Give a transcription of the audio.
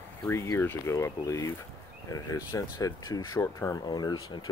3 years ago, I believe, and it has since had two short-term owners until